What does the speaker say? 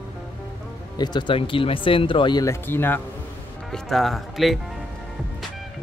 Esto está en Quilmes Centro, ahí en la esquina está Cle.